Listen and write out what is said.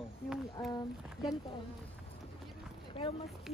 Yung ganito. Pero mas